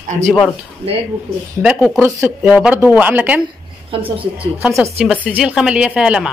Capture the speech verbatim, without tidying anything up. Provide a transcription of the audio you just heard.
دي برضو back و cross. back و cross برضو عامله كام؟ خمسة وستين. خمسة وستين، بس دي الخامة اللي هي فيها لمعة.